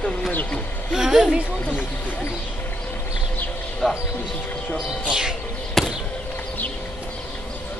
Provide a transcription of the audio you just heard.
В Америку. Так, тисячку часом.